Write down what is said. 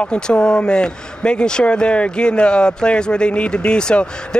Talking to them and making sure they're getting the players where they need to be. So.